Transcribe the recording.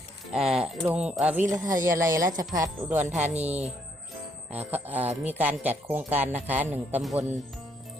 ลงวิทยาลัยราชภัฏอุดรธานี มีการจัดโครงการนะคะหนึ่งตำบล